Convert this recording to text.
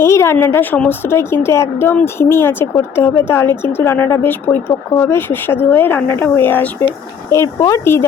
এই রান্নাটা সমস্তটাই কিন্তু একদম ধিমি আঁচে করতে হবে, তাহলে কিন্তু রান্নাটা বেশ পরিপক্ক হবে, সুস্বাদু হয়ে রান্নাটা হয়ে আসবে। এরপর দিয়ে।